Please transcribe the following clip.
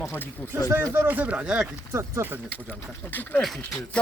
Przecież to jest do rozebrania. Co to niespodzianka? No to klepie się.